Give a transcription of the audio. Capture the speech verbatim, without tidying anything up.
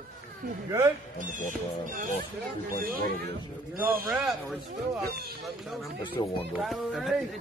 Good? Almost lost, uh, lost three pints of blood over that shit. You're all wrapped. Let's go. I still won though.